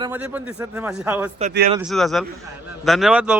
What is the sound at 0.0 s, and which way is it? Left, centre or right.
A man's voice, centre.